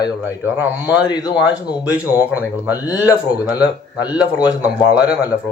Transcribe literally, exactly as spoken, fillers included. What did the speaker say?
Item. കാരണം അമ്മാതിരി ഇത് വാങ്ങിച്ചൊന്ന് ഉപയോഗിച്ച് നോക്കണം നിങ്ങൾ. നല്ല ഫ്രോഗ്, നല്ല നല്ല ഫ്രോഗ്, വളരെ നല്ല ഫ്രോഗ്.